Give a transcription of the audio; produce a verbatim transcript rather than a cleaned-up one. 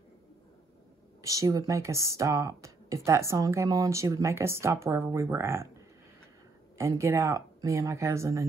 She would make us stop. If that song came on, she would make us stop wherever we were at and get out, me and my cousin, and